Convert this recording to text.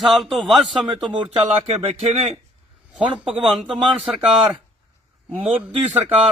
سال توں ودھ سمیں توں مورچہ لا کے بیٹھے نیں۔ ہن بھگونت مان سرکار، مودی سرکار۔